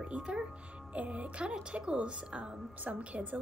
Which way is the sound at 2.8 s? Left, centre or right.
Right.